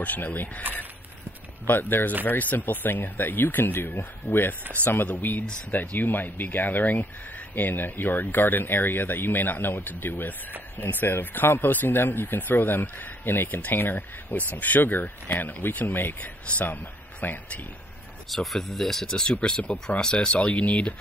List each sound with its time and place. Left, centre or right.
0.0 s speech: left
1.7 s speech: left
4.8 s speech: left
14.3 s speech: left
18.3 s speech: centre
19.6 s speech: left
20.0 s speech: centre